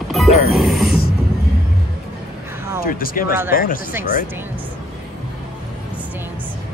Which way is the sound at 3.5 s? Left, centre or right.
Left.